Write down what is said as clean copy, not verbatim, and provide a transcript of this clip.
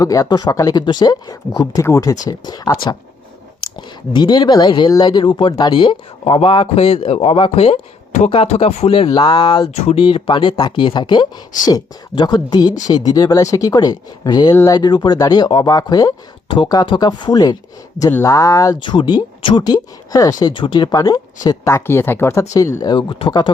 এত সকালে কিন্তু সে ঘুম থেকে উঠেছে। আচ্ছা, দিনের বেলায় রেল লাইনের উপর দাঁড়িয়ে অবাক হয়ে থোকা থোকা ফুলের লাল ঝুড়ির পানে তাকিয়ে থাকে সে। যখন দিন, সেই দিনের বেলায় সে কী করে? রেল লাইনের উপরে দাঁড়িয়ে অবাক হয়ে থোকা থোকা ফুলের যে লাল ঝুঁটি, হ্যাঁ, সেই ঝুঁটির পানে সে তাকিয়ে থাকে। অর্থাৎ সেই থোকা থোকা।